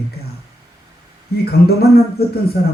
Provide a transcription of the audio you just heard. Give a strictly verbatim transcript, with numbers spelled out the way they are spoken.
이 강도 만난 어떤 사람.